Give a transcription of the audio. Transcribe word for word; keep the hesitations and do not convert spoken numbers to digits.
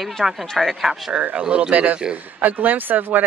Maybe John can try to capture a little bit of a glimpse of what.